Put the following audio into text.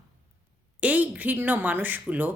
এই ঘৃণ্য মানুষগুলো।